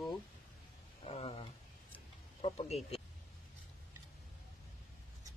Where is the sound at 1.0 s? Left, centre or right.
Left.